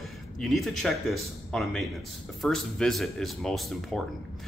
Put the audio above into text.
You need to check this on a maintenance. The first visit is most important.